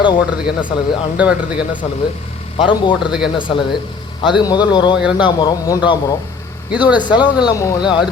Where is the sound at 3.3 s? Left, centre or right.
Left.